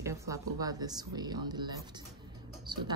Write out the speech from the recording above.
Earflap over this way on the left so that